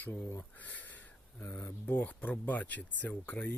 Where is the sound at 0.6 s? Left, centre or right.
Left.